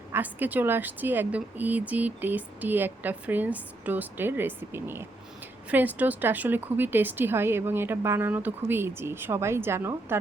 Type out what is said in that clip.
আজকে চলে আসছি একদম ইজি টেস্টি একটা ফ্রেঞ্চ টোস্টের রেসিপি নিয়ে। ফ্রেঞ্চ টোস্ট আসলে খুবই টেস্টি হয় এবং এটা বানানো তো খুবই ইজি, সবাই জানো।